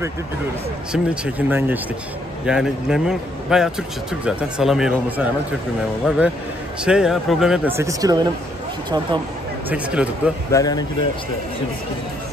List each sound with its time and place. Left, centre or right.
0.9 s a man's voice: centre
9.7 s a man's voice: centre
10.5 s speech: centre